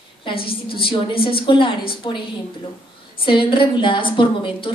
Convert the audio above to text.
Las instituciones escolares, por ejemplo, se ven reguladas por momentos.